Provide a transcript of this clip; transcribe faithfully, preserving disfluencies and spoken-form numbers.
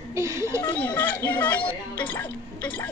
你好呀。